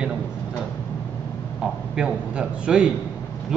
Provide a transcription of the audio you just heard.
变成5伏特，好，变5伏特。所以如